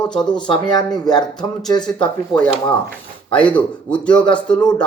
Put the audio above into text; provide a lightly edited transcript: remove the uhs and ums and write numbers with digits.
చదువు సమయాన్ని వ్యర్థం చేసి తప్పిపోయామా? 5. ఉద్యోగస్తులు,